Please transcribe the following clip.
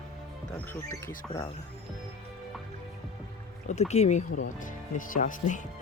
Так що такі справи. Отакий мій город нещасний.